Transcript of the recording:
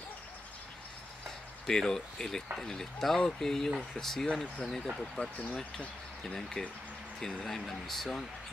Pero en el estado que ellos reciban el planeta por parte nuestra, tendrán la misión.